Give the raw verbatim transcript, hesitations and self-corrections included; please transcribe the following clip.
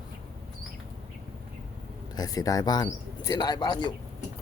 แต่เสียดายบ้าน เสียดายบ้านอยู่